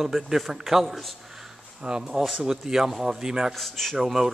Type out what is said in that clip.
Little bit different colors. Also with the Yamaha VMAX SHO motor.